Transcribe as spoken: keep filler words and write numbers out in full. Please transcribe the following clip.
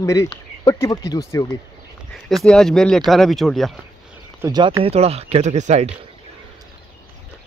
मेरी पक्की पक्की दोस्ती हो गई। इसने आज मेरे लिए खाना भी छोड़ दिया। तो जाते हैं थोड़ा खेतों के साइड।